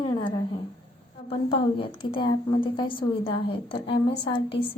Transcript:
मिळणार आहे. आपण पाहूयात की त्या ॲपमध्ये काय सुविधा आहेत. तर MSRTC.